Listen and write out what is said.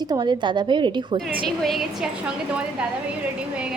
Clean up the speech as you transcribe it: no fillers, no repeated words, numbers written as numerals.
তোমাদের দাদাভাইও রেডি হচ্ছে। রেডি হয়ে গেছি, আর সঙ্গে তোমাদের দাদাভাইও রেডি হয়ে।